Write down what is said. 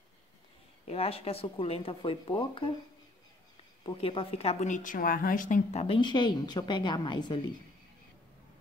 Eu acho que a suculenta foi pouca, porque pra ficar bonitinho o arranjo tem que tá bem cheinho. Deixa eu pegar mais ali.